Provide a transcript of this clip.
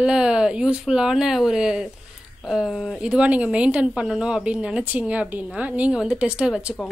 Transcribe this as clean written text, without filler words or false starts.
யூஸ்ஃபுல்லான ஒரு இதுவாக நீங்கள் மெயின்டைன் பண்ணணும் அப்படின்னு நினச்சிங்க அப்படின்னா நீங்கள் வந்து டெஸ்டர் வச்சுக்கோங்க.